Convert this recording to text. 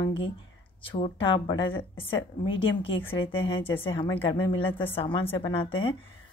छोटा बड़ा medium cakes रहते हैं, जैसे हमें घर में मिला था सामान से बनाते हैं।